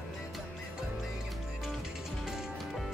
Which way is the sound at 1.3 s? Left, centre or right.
Centre.